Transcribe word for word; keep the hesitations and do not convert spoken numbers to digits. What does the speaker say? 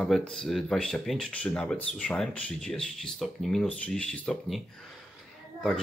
Nawet dwadzieścia pięć, czy nawet słyszałem trzydzieści stopni, minus trzydzieści stopni. Także